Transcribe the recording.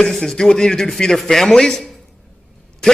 Businesses do what they need to do to feed their families.